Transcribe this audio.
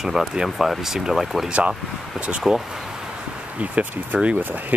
About the M5, he seemed to like what he saw, which is cool. E53 with a